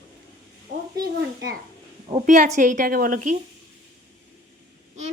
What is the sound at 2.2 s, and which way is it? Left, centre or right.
A woman's voice, right.